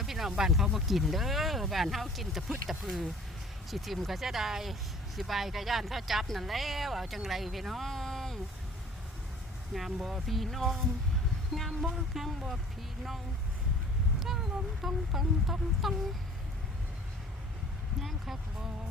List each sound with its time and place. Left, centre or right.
0.0 s speech: centre
9.7 s speech: centre
14.8 s speech: centre
18.0 s speech: centre